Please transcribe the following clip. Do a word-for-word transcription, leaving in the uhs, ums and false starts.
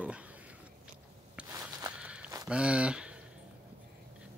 Man.